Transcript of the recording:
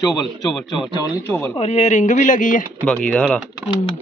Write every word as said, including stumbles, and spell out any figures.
चौवल चौवल चौवल चावल नहीं चौवल। और ये रिंग भी लगी है। बाकी दा।